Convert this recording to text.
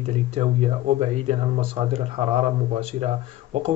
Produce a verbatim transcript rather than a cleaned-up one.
للتهوية وبعيدا عن مصادر الحرارة المباشرة.